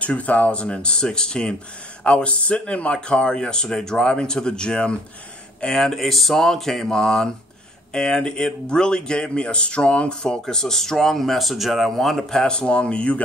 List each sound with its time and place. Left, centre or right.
0.0 s speech: left
5.7 s speech: centre; by 10.1 s left
10.2 s speech: centre